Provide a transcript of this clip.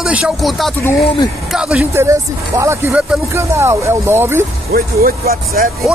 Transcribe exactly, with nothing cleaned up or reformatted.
Vou deixar o contato do homem, caso de interesse, fala que vê pelo canal. É o nove oito oito quatro sete.